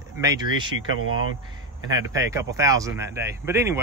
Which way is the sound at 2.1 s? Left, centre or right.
Centre.